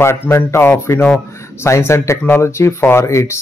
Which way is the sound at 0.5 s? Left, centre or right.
Left.